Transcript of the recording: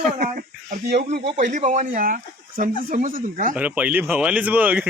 अरे ती येऊक नको, पहिली भवानी हा. समज तुमका. अरे पहिली भवानीच बघ.